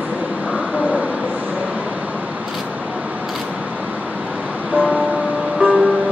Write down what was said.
Not board this train.